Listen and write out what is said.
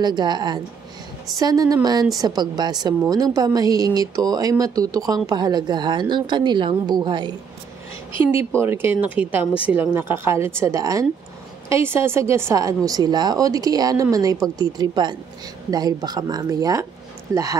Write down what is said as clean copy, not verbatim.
Alagaan. Sana naman sa pagbasa mo ng pamahiing ito ay matuto kang pahalagahan ang kanilang buhay. Hindi porke nakita mo silang nakakalat sa daan, ay sasagasaan mo sila o di kaya naman ay pagtitripan. Dahil baka mamaya, lahat